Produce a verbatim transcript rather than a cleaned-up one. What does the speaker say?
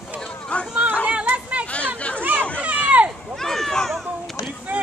Come on now, let's make something happen.